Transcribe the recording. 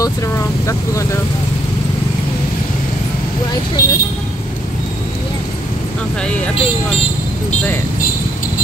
Go to the room. That's what we're gonna do. You want ice cream? Yeah. Okay, yeah, I think we're gonna do that.